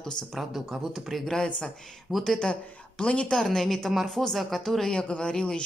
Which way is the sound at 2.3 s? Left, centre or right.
Left.